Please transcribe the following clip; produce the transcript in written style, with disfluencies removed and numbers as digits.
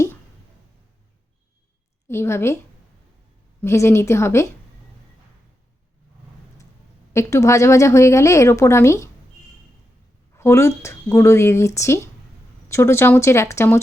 এইভাবে ভেজে নিতে হবে। একটু ভাজা ভাজা হয়ে গেলে এর ওপর আমি হলুদ গুঁড়ো দিয়ে দিচ্ছি, ছোটো চামচের 1 চামচ।